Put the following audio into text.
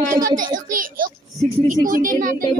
66 Ikutin natin.